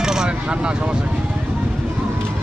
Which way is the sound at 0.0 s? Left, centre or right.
Centre.